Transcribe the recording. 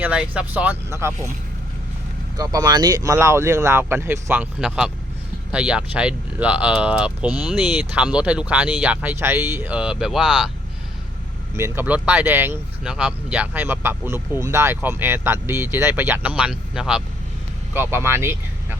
อะไรซับซ้อนนะครับผม ก็ประมาณนี้มาเล่าเรื่องราวกันให้ฟังนะครับ ถ้าอยากใช้ ผมนี่ทำรถให้ลูกค้านี่อยากให้ใช้แบบว่า เหมือนกับรถป้ายแดงนะครับ อยากให้มาปรับอุณหภูมิได้คอมแอร์ตัดดีจะได้ประหยัดน้ำมันนะครับ ก็ประมาณนี้นะ